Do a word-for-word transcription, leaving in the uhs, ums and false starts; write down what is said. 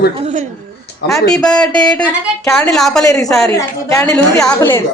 Happy birthday to candle ఆపలేరు ఈసారి, candle ఊది ఆపలేరు.